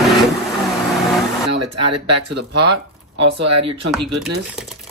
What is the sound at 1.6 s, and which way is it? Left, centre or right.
Speech, right.